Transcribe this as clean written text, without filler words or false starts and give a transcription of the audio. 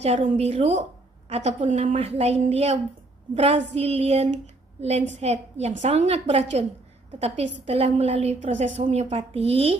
Jarum biru ataupun nama lain dia Brazilian Lancehead yang sangat beracun. Tetapi setelah melalui proses homeopati,